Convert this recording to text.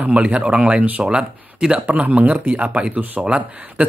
Melihat orang lain sholat, tidak pernah mengerti apa itu sholat.